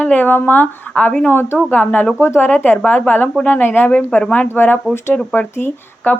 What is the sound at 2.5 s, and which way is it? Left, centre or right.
A woman's voice, left.